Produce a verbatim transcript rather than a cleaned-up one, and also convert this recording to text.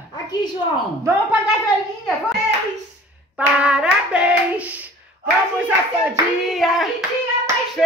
Aqui, João. Vamos apagar a velhinha. Vamos. Parabéns. Vamos aplaudir. Que dia mais